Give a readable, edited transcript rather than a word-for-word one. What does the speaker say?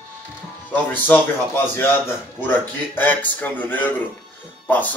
Salve, salve, rapaziada, por aqui, ex-Câmbio Negro, passando.